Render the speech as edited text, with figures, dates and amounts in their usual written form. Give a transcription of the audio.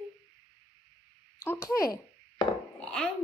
Okay.